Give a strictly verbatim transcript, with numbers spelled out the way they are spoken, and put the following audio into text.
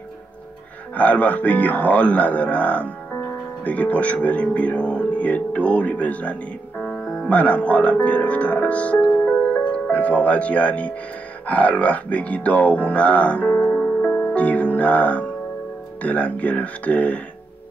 هر وقت بگی حال ندارم، بگه پاشو بریم بیرون یه دوری بزنیم، منم حالم گرفته است. رفاقت یعنی هر وقت بگی داغونم، دیوونم، دلم گرفته.